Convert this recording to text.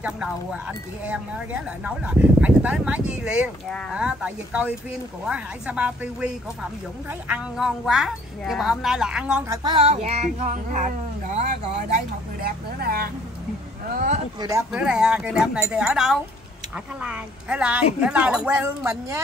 Trong đầu anh chị em ghé lại nói là phải tới Má Nhi liền. Tại vì coi phim của Hải Sapa TV của Phạm Dũng thấy ăn ngon quá. Nhưng mà hôm nay là ăn ngon thật phải không? Dạ ngon thật. Đó, rồi đây một người đẹp nữa nè. Người đẹp nữa nè, người đẹp này thì ở đâu? Ở Thái Lan. Thái Lan, Thái Lan là quê hương mình nhé.